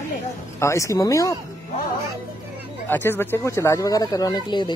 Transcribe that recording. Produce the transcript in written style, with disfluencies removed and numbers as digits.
हाँ, इसकी मम्मी हो आप? अच्छा, इस बच्चे को कुछ इलाज वगैरह करवाने के लिए।